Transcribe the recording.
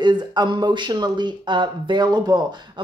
Is emotionally available.